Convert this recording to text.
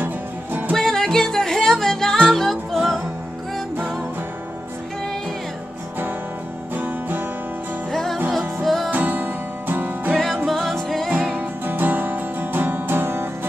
When I get to heaven, I look for Grandma's hands. I look for Grandma's hands.